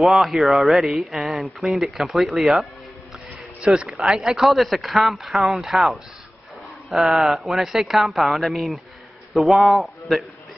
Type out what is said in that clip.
Wall here already and cleaned it completely up. So I call this a compound house. When I say compound, I mean the wall that